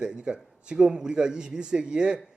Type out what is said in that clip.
그러니까 지금 우리가 21세기에.